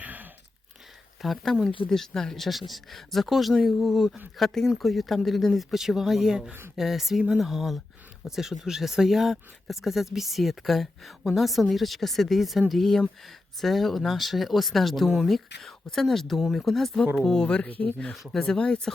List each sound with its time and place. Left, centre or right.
0.0 s a sound: right
1.2 s speech: centre
15.6 s speech: centre
17.2 s speech: centre
17.7 s speech: left
18.3 s speech: centre